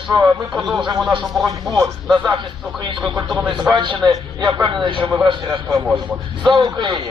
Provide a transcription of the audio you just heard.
Що ми продовжуємо нашу боротьбу на захист української культурної спадщини. І я впевнений, що ми врешті-решт переможемо. Слава Україні!